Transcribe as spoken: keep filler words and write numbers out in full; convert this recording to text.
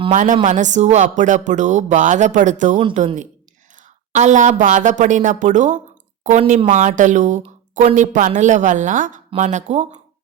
మన మనసు అప్పుడప్పుడు బాధపడుతూ ఉంటుంది. అలా బాధపడినప్పుడు కొన్ని మాటలు, కొన్ని పనుల వల్ల మనకు.